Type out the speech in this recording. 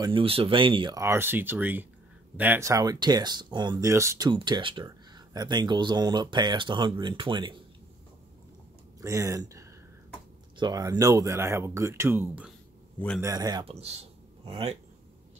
A new Sylvania RC3, that's how it tests on this tube tester. That thing goes on up past 120. And so I know that I have a good tube when that happens. All right.